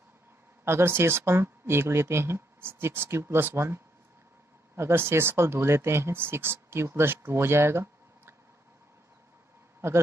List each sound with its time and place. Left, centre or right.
0.7 s speech: right
9.8 s speech: right